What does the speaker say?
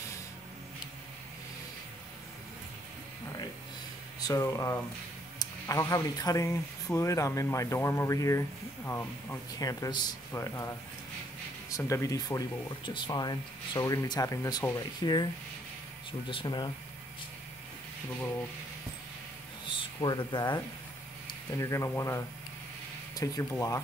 Alright, so I don't have any cutting fluid. I'm in my dorm over here on campus, but some WD-40 will work just fine. So we're going to be tapping this hole right here. So we're just going to give a little squirt of that. Then you're going to want to take your block.